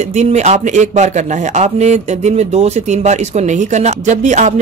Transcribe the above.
दिन में आपने एक बार करना है, आपने दिन में 2 से 3 बार इसको नहीं करना। जब भी आपने